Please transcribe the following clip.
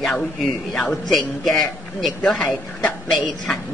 有餘有剩嘅，咁亦都係得未曾。